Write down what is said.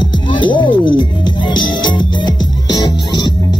Wow.